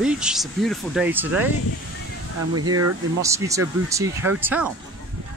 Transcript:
Beach. It's a beautiful day today, and we're here at the Mosquito Boutique Hotel.